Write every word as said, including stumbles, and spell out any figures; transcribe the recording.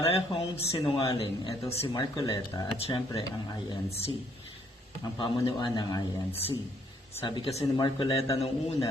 Parehong sinungaling ito si Marcoleta at syempre ang I N C, ang pamunuan ng I N C. Sabi kasi ni Marcoleta nung una,